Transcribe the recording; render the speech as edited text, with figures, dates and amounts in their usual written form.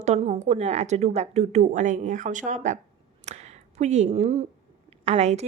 ตนของคุณอาจจะดูแบบดุๆอะไรอย่างเงี้ยเขาชอบแบบ ผู้หญิง อะไรที่